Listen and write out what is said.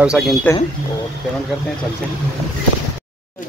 वैसा गिनते हैं और पेमेंट करते हैं, चलते हैं।